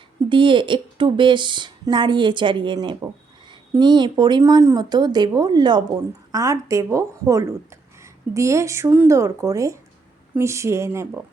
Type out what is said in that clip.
দিয়ে একটু বেশ নাড়িয়ে চাড়িয়ে নেব। নিয়ে পরিমাণ মতো দেব লবণ আর দেব হলুদ। দিয়ে সুন্দর করে মিশিয়ে নেব।